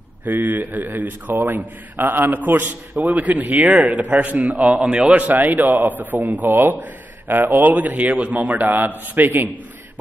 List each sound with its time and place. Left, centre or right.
0.2 s a man's voice: right